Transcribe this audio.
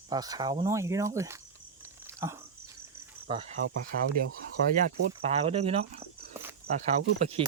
ปลาขาวน้อยพี่น้องเอ้ย เอา ปลาขาวปลาขาวเดี๋ยวขออนุญาตโพสปลาก็เด้อพี่น้อง ปลาขาวคือปลาขี